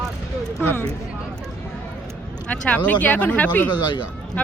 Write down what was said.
আচ্ছা, আপনি কি এখন হ্যাপি? জায়গা।